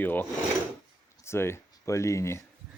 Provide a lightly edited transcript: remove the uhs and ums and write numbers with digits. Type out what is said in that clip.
Цей Поліні.